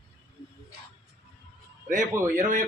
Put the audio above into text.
రేపు 20.